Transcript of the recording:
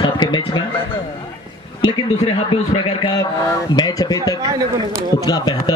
Half के match में, लेकिन दूसरे हाफ में उस प्रकार का मैच अभी तक उतना बेहतर।